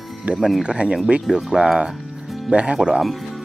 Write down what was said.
để mình có thể nhận biết được là pH và độ ẩm.